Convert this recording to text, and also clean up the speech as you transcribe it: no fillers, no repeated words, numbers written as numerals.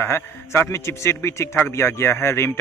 है। साथ में चिपसेट भी ठीक ठाक दिया गया है, रैम।